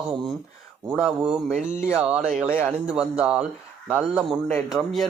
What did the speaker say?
உணவு, மெல்லிய ஆடைகளை அணிந்து வந்தால் நல்ல முன்னேற்றம்.